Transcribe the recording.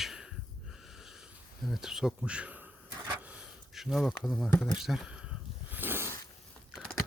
Evet, sokmuş. Şuna bakalım arkadaşlar.